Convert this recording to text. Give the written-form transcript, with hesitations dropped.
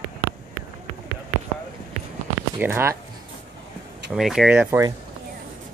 You getting hot? Want me to carry that for you? Yeah.